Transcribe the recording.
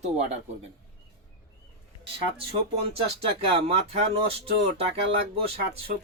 Order করবেন। 750 টাকা, মাথা নষ্ট, টাকা লাগবো 700।